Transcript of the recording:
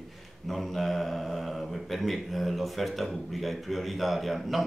Non, per me l'offerta pubblica è prioritaria non